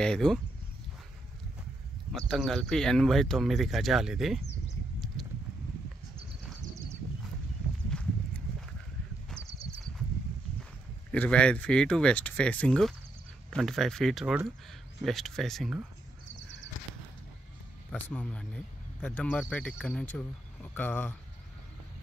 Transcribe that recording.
5 మొత్తం కలిపి 89 గజాలు ఇది. 25 feet west facing, 25 feet road west facing. పసుమాములండి. Peddamberpet ఇక్కడ నుంచి ఒక